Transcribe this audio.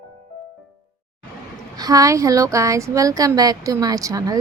Hi, hello guys, welcome back to my channel.